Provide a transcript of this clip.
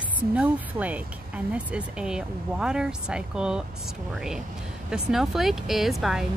Snowflake, and this is a Watercycle story. The Snowflake is by